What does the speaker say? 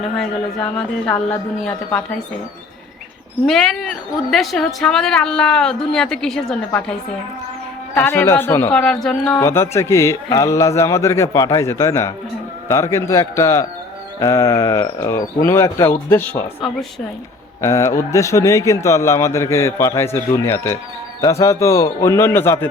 হয়ে গেল যে আমাদের আল্লাহ দুনিয়াতে পাঠাইছে। মেন উদ্দেশ্য হচ্ছে আমাদের আল্লাহ দুনিয়াতে কিসের জন্য পাঠাইছে? তার ইবাদত করার জন্য। কথা হচ্ছে কি, আল্লাহ যে আমাদেরকে পাঠাইছে, তাই না, তার কিন্তু একটা কোনো একটা উদ্দেশ্য আছে। অবশ্যই। উদ্দেশ্য নিয়েই কিন্তু আল্লাহ আমাদেরকে পাঠাইছে দুনিয়াতে। তাছাড়া তো অন্য অন্য জাতি।